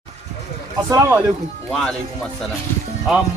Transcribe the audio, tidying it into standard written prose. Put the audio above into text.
Assalamu alaikum. Wa alaikum assalam.